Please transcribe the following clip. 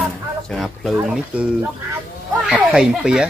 ចឹងអាភ្លើងនេះគឺ20អំពែ។